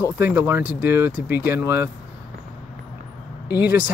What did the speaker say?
Thing to learn to do to begin with. You just